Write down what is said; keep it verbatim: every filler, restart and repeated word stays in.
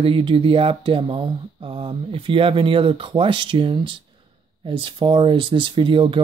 That you do the app demo. Um, if you have any other questions as far as this video goes,